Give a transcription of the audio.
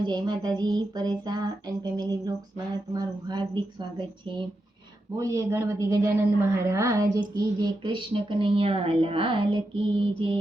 જય માતાજી. પરેશા and family બ્લોગ્સમાં તમારું હાર્દિક સ્વાગત છે. બોલીએ ગણપતિ ગજાનંદ મહારાજ કી જય, કૃષ્ણ કનૈયા લાલ કી જય.